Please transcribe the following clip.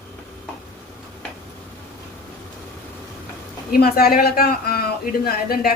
ഈ മസാലകളൊക്കെ ഇടുന്ന.